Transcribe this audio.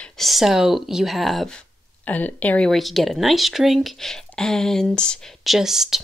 So you have an area where you could get a nice drink and just